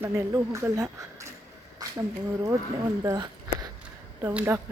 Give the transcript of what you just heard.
ನಾನೆಲ್ಲೂ ಹೋಗಲ್ಲ, ನಮ್ಮ ರೋಡ್ನೇ ಒಂದು ರೌಂಡ್.